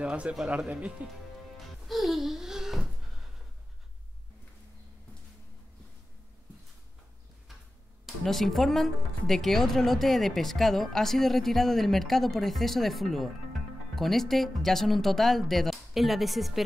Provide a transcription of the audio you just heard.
Se va a separar de mí. Nos informan de que otro lote de pescado ha sido retirado del mercado por exceso de flúor. Con este ya son un total de dos. En la desesperada.